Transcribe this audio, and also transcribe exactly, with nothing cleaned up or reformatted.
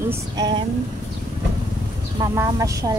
S M. Mamamasyal.